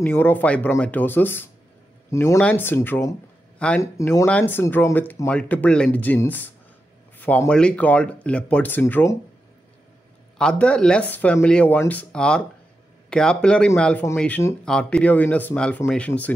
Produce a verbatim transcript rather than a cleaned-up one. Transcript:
Neurofibromatosis, Noonan syndrome, and Noonan syndrome with multiple lentigines, formerly called Leopard syndrome. Other less familiar ones are capillary malformation, arteriovenous malformation syndrome.